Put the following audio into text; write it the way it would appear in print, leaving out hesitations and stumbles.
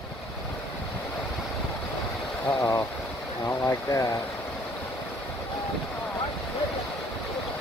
Uh-oh, I don't like that.